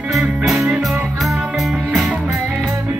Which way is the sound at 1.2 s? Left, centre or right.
Centre.